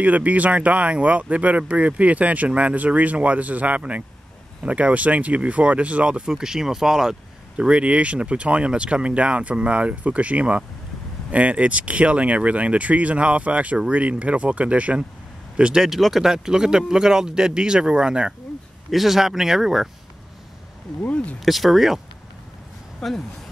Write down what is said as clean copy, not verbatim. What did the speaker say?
You the bees aren't dying. Well, they better pay attention, man. There's a reason why this is happening. And like I was saying to you before, this is all the Fukushima fallout, the radiation, the plutonium that's coming down from Fukushima, and it's killing everything. The trees in Halifax are really in pitiful condition. There's dead. Look at that. Look at all the dead bees everywhere on there. This is happening everywhere. Wood. It's for real.